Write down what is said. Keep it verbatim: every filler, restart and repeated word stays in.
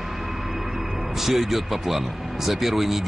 Все идет по плану. За первые недели.